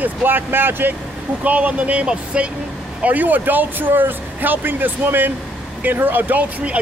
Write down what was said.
Black magic, who call on the name of Satan? Are you adulterers helping this woman in her adultery?